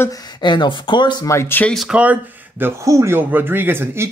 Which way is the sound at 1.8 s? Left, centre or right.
Centre.